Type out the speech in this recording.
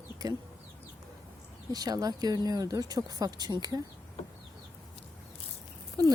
Bakın. İnşallah görünüyordur. Çok ufak çünkü. Bunları